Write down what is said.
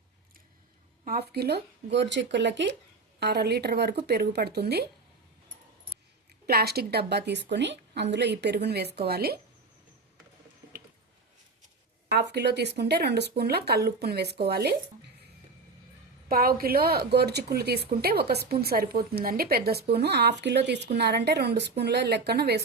Half kilo గోరుచిక్కుళ్ళకి అర litre వరకు పెరుగు పడుతుంది. ప్లాస్టిక్ డబ్బా తీసుకొని అందులో ఈ పెరుగును వేసుకోవాలి. హాఫ్ కిలో తీసుకుంటే 2 స్పూన్ల కల్లుప్పును వేసుకోవాలి. పావు కిలో గోరుచిక్కుళ్ళు తీసుకుంటే 1 స్పూన్ సరిపోతుందండి, పెద్ద spoon. Half kilo తీసుకున్నారంటే 2 స్పూన్ల లెక్కన.